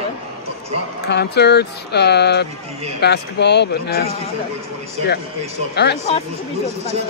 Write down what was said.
Concerts, basketball, but yeah. Yeah. All right. And concerts will be too expensive.